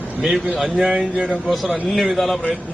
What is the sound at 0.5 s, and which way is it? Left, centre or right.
A man's voice, centre.